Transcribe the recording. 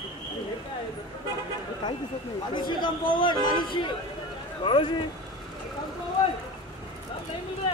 काही दिसत नाही. Manushi, come forward, Manushi. Manushi. Come forward.